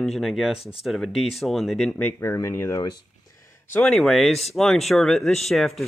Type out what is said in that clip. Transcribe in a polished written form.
Engine, I guess, instead of a diesel, and they didn't make very many of those. So anyways, long and short of it, this shaft is